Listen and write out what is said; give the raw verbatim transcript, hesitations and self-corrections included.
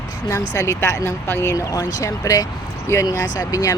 ng salita ng Panginoon. Siyempre, yun nga sabi niya,